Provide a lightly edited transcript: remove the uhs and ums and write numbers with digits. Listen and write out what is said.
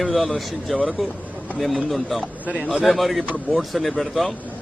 విధాలు రక్షించే వరకు మేము ముందుంటాం. అదే మరి ఇప్పుడు బోట్స్ అన్ని పెడతాం.